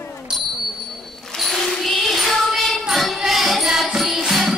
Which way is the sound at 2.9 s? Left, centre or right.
Centre.